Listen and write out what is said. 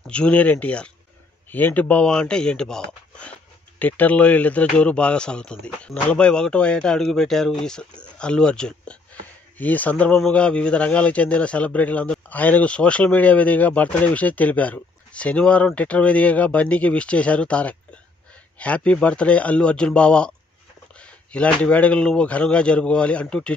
Junior NTR ఏంటి బావా అంటే ఏంటి బావా. ట్విట్టర్లో వీళ్ళిద్దరి జోరు బాగా సాగుతుంది. 41వ ఏటా అడుగుపెట్టారు ఈ అల్లు అర్జున్. ఈ సందర్భముగా వివిధ రంగాలకు చెందిన సెలబ్రిటీలందరూ ఆయనకు సోషల్ మీడియా వేదికగా బర్త్డే విషెస్ తెలిపారు. శనివారం ట్విట్టర్ వేదికగా బన్నీకి విష్ చేశారు తారక్. హ్యాపీ బర్త్డే అల్లు అర్జున్ బావా, ఇలాంటి వేడుకలు నువ్వు ఘనంగా జరుపుకోవాలి అంటూ ట్వీట్.